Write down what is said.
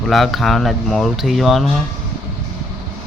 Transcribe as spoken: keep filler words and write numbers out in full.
લાગ ખાવાના જ મોડું થઈ જવાનું.